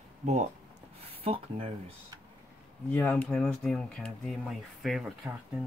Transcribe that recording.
But fuck knows. Yeah, I'm playing as Leon Kennedy, my favourite character in